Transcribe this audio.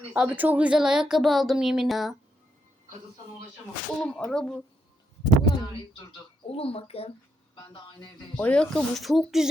Abi çok güzel ayakkabı aldım yemin ha. Kadın sana ulaşamamış. Oğlum araba. Beni arayıp durdu. Oğlum bakın. Ben de aynı evde yaşıyorum. Ayakkabı çok güzel.